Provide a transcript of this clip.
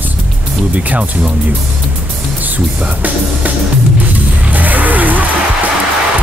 We'll be counting on you, Sweeper.